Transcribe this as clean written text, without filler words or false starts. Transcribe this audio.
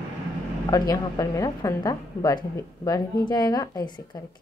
और यहाँ पर मेरा फंदा बढ़ भी जाएगा ऐसे करके।